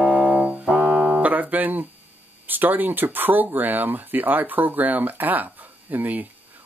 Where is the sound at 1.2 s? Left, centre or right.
Right.